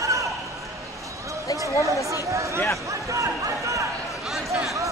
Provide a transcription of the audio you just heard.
Thanks for warming the seat. Yeah.